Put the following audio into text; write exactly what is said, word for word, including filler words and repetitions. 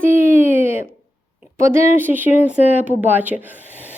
І подивимося, що він це побачить.